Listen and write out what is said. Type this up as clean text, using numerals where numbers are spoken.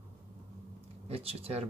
H.